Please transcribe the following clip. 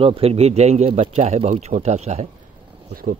तो फिर भी देंगे, बच्चा है बहुत छोटा सा है, उसको।